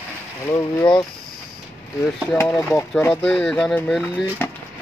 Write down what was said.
Hello viewers, এসছি আমরা বকচরাতে। এখানে মেনলি